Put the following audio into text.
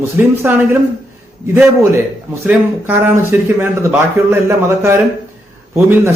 Muslims ആണെങ്കിലും ഇതേപോലെ മുസ്ലിംകാരാണ് ശരിക്കും വേണ്ടത്. ബാക്കിയുള്ള എല്ലാ മതക്കാരും ഭൂമിയിൽ.